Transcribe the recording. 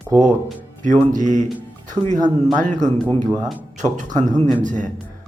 곧 비온 뒤 특유한 맑은 공기와 촉촉한 흙냄새,